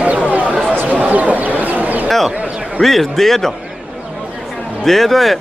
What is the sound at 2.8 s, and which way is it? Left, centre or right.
Speech, centre.